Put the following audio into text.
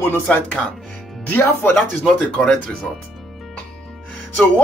Monocyte count. Therefore, that is not a correct result. So